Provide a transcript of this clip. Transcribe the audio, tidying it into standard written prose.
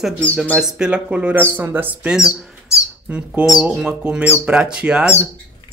Dúvida, mas pela coloração das penas, uma cor meio prateada.